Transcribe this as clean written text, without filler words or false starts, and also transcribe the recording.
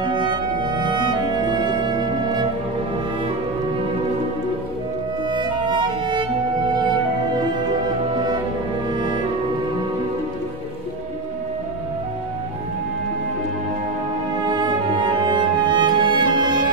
(no speech)